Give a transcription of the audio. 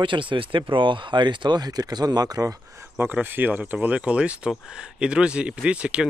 Хочу розповісти про аристологію кірказон макрофіла, тобто великолисту. І, друзі, і подивіться, які в